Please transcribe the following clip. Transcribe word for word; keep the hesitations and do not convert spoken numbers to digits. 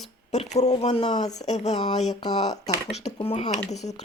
Перфорована з Е В А, яка також допомагає.